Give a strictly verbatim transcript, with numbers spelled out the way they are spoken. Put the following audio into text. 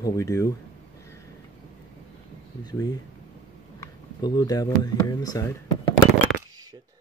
What we do is we put a little dab on here on the side. Shit.